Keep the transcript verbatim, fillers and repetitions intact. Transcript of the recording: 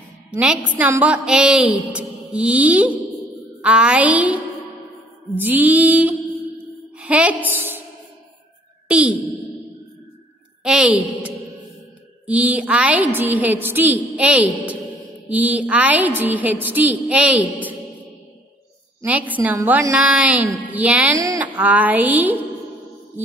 Next number eight. E I G H T. Eight. E I G H T. Eight. E I G H T. Eight. Next number nine. N I.